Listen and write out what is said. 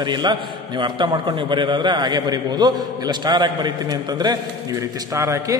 ಇಲ್ಲ, ನೀವು ಅರ್ಥ ಮಾಡ್ಕೊಂಡು ನೀವು ಬರೆಯೋದಾದ್ರೆ ಹಾಗೆ ಬರಿಬೋದು. ಇಲ್ಲ ಸ್ಟಾರ್ ಹಾಕಿ ಬರೀತೀನಿ ಅಂತಂದ್ರೆ ನೀವು ಈ ರೀತಿ ಸ್ಟಾರ್ ಹಾಕಿ.